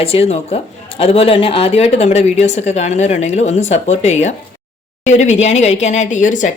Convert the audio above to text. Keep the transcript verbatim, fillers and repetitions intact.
ചെയ്ത് നോക്കുക. അതുപോലെ തന്നെ ആദ്യമായിട്ട് നമ്മുടെ വീഡിയോസൊക്കെ കാണുന്നവരുണ്ടെങ്കിൽ ഒന്ന് സപ്പോർട്ട് ചെയ്യുക. ഈ ഒരു ബിരിയാണി കഴിക്കാനായിട്ട് ഈ ഒരു ചട്നി.